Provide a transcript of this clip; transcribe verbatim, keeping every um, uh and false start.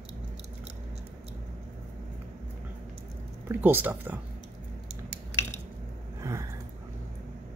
Pretty cool stuff, though. All right.